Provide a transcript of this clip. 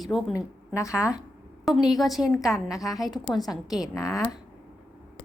รูปหนึ่งนะคะ รูปนี้ก็เช่นกันนะคะ ให้ทุกคนสังเกตนะ